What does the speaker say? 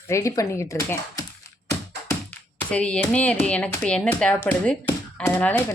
Ready பண்ணிக்கிட்டு இருக்கேன். சரி, எண்ணெயை எனக்கு இப்போ எண்ணெய் தேவைப்படுது. அதனால் இப்போ.